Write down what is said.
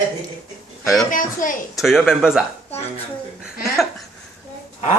係咯。要不要吹？除咗 Pampers 啊？啊？啊？